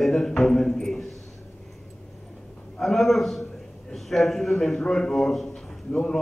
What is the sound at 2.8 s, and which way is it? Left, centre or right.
A man's voice, centre.